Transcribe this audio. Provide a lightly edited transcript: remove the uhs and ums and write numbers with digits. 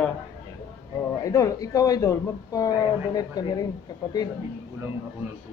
Oh, idol, ikaw idol, magpa-donate ka na rin, kapatid. Kulang ako ng.